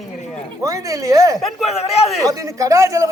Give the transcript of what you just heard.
குழந்தை இல்லையே, பெண் குழந்தை கிடையாது அப்படின்னு கடாஜல.